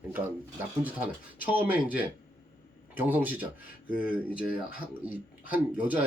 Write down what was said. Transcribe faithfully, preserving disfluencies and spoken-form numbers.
그러니까 나쁜 짓 하는, 처음에 이제 경성 시절 그 이제 한, 이, 한 여자.